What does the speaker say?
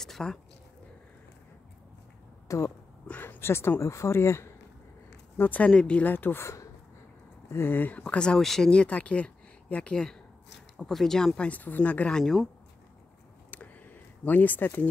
To przez tą euforię no ceny biletów okazały się nie takie, jakie opowiedziałam Państwu w nagraniu, bo niestety.